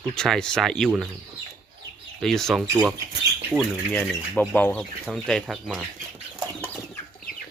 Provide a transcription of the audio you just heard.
ลูกชายซาอิ้วนะครับ เหลืออยู่สองตัว ผู้หนึ่งเมียหนึ่งเบาๆครับทั้งใจทักมา